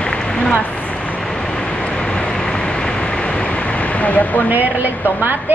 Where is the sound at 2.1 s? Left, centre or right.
Centre; by 4.4 s left.